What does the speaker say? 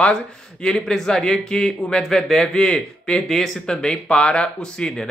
E ele precisaria que o Medvedev perdesse também para o Sinner, né?